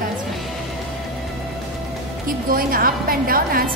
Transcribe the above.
Keep going up and down as